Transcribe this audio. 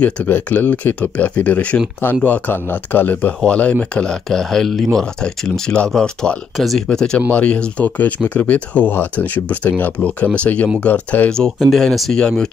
የትግራይ ክልል ከኢትዮጵያ ፌዴሬሽን አንዱ አካል ናት ካለ በኋላ የመከላከያ ኃይል ሊኖራት አይችልም ሲል አብራርቷል። ከዚህ በተጨማሪ የህዝብ ተወካዮች ምክር ቤት ህወሓትን ሽብርተኛ ብሎ ከመሰየሙ ጋር ተያይዞ እንዲህ አይነት ስያሜዎች